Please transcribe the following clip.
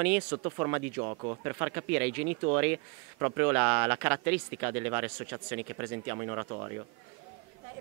Sotto forma di gioco, per far capire ai genitori proprio la caratteristica delle varie associazioni che presentiamo in oratorio.